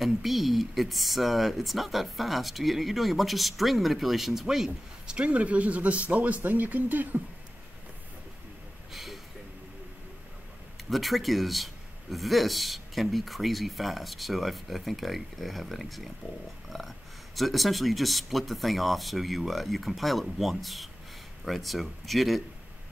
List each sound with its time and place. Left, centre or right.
0.0 s a man's voice: centre
5.1 s speech: right
8.9 s a sound: centre
10.9 s a man's voice: centre
16.6 s pig: centre
17.4 s a man's voice: centre